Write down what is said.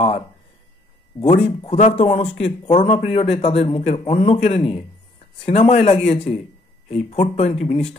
আর গরিব ক্ষুধার্ত মানুষকে করোনা পিরিয়ডে তাদের মুখের অন্ন কেড়ে নিয়ে সিনেমায় লাগিয়েছে এই 420 মিনিস্টার।